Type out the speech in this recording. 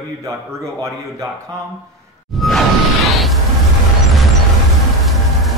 www.ergoaudio.com.